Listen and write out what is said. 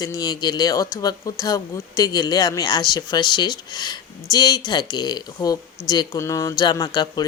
নিয়ে গেলে অথবা কোথাও ঘুরতে গেলে আমি আশেপাশের যেই থাকে হোক, যে কোনো জামা কাপড়।